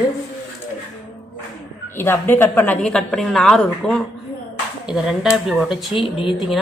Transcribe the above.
இதை அப்படியே கட் பண்ணாதீங்க, கட் பண்ணிங்கன்னா நார் இருக்கும். இதை ரெண்டாக இப்படி உடச்சி இப்படி இழுத்தீங்கன்னா.